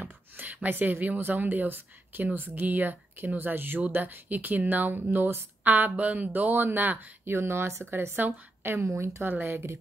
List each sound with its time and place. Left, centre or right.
0.0 s speech: right
7.3 s speech: right
8.8 s speech: right
9.4 s speech: right